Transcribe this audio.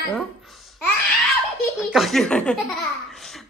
हं?